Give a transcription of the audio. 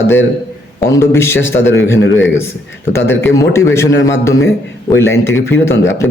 তাদের অন্ধবিশ্বাস তাদের ওইখানে রয়ে গেছে। তো তাদেরকে মোটিভেশনের মাধ্যমে ওই লাইন থেকে ফিরত আনতে। আপনি।